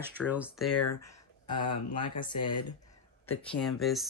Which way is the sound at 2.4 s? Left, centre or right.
Left.